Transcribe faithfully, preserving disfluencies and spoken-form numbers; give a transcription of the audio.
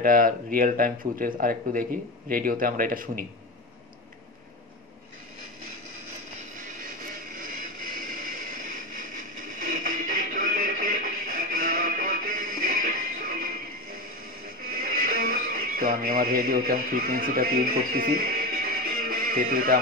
এটা real time footage আরেকটু দেখি, রেডিওতে আমরা এটা শুনি। তো আমি আমার রেডিওতে ফ্রিকোয়েন্সিটা টিউন করতেছি, যেহেতু এটা।